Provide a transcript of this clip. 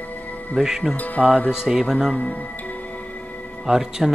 Vishnu Pada Sevanam Archanam.